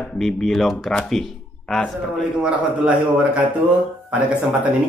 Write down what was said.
Bibliografi. Assalamualaikum warahmatullahi wabarakatuh. Pada kesempatan ini